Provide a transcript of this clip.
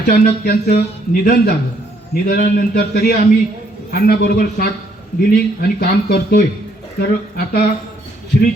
अचानक त्यांचं निधन झालं. निधनानंतर तरी आम्ही अण्णाबरोबर साथ दिली आणि काम करतोय. तर आता श्री.